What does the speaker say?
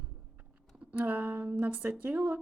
На все тіло.